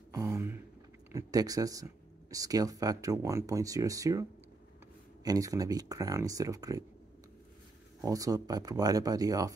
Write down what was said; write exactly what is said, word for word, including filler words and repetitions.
On Texas scale factor one point zero zero, and it's gonna be crown instead of grid. Also by provided by the author.